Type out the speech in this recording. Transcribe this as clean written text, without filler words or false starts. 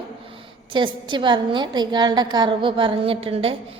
Chest പറഞ്ഞ് റിഗാളുടെ curve പറഞ്ഞിട്ടുണ്ട്.